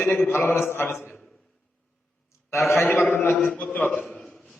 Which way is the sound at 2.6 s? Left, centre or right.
Left.